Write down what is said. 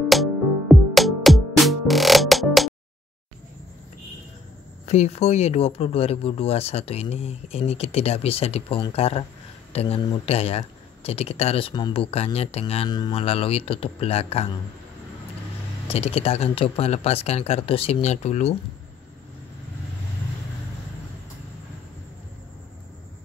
Vivo Y20 2021 ini tidak bisa dibongkar dengan mudah ya. Jadi kita harus membukanya dengan melalui tutup belakang. Jadi kita akan coba lepaskan kartu SIM-nya dulu.